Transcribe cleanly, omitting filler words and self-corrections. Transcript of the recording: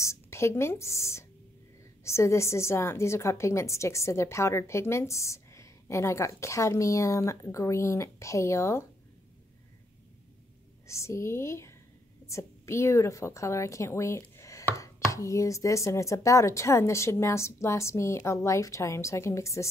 Pigments. So this is, these are called pigment sticks, so they're powdered pigments. And I got cadmium green pale. See? It's a beautiful color. I can't wait to use this, and it's about a ton. This should last me a lifetime, so I can mix this.